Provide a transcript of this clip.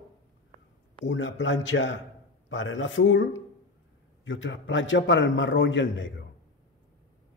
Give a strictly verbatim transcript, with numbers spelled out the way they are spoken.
Una plancha para el azul y otra plancha para el marrón y el negro.